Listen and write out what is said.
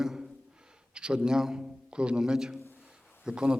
Щодня, кожну мить виконувати.